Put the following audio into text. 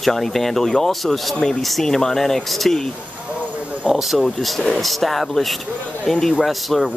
Johnny Vandall, you also maybe seen him on NXT, also just established indie wrestler.